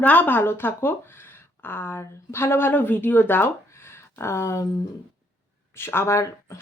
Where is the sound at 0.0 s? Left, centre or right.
Left.